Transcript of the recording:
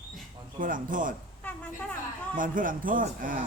ฝรั่งทอด ค่ะมันฝรั่งทอด มันฝรั่งทอด